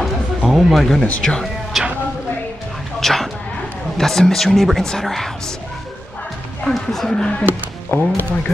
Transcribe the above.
Oh my goodness, John, John, John, that's the mystery neighbor inside our house. How did this even happen? Oh my goodness.